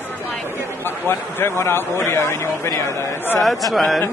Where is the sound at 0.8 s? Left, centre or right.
Left.